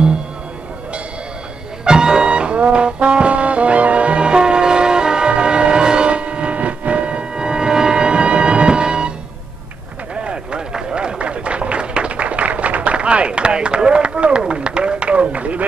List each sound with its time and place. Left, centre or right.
1.9 s brass instrument: centre
10.1 s a sound: right
14.4 s run: right